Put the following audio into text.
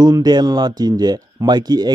June 10 la din te maiki.